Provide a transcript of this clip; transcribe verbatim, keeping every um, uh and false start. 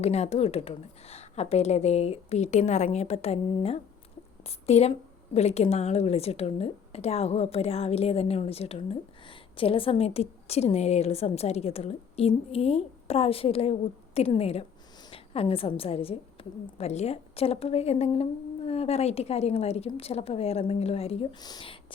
ഇതിനകത്തും ഇട്ടിട്ടുണ്ട്. അപ്പോൾ ഇല്ലേ വീട്ടിൽ നിന്ന് ഇറങ്ങിയപ്പോൾ തന്നെ സ്ഥിരം വിളിക്കുന്ന ആൾ വിളിച്ചിട്ടുണ്ട്. രാഹു അപ്പോൾ രാവിലെ തന്നെ വിളിച്ചിട്ടുണ്ട്. ചില സമയത്ത് ഇച്ചിരി നേരമേ ഉള്ളൂ സംസാരിക്കത്തുള്ളൂ. ഈ പ്രാവശ്യമില്ലേ ഒത്തിരി നേരം അങ്ങ് സംസാരിച്ച്. വലിയ ചിലപ്പോൾ എന്തെങ്കിലും വെറൈറ്റി കാര്യങ്ങളായിരിക്കും, ചിലപ്പോൾ വേറെ എന്തെങ്കിലും ആയിരിക്കും.